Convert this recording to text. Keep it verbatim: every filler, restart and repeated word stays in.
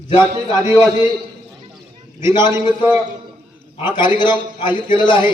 जागतिक आदिवासी दिनानिमित्त हा कार्यक्रम आयोजित केलेला आहे.